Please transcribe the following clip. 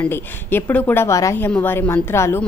ఎప్పుడు కూడా వారాహి అమ్మవారి మంత్రాలు.